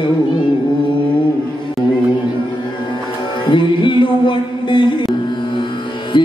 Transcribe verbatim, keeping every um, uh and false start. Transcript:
വില്ലുവണ്ടി.